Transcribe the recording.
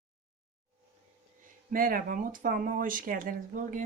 Merhaba, mutfağıma hoş geldiniz. Bugün